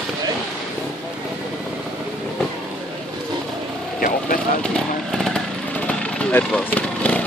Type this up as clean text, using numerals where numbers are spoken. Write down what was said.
Ja, auch besser als damals. Etwas.